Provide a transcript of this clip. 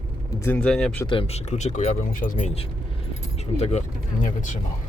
Dzyndzenie przy kluczyku, ja bym musiał zmienić. Już bym tego nie wytrzymał.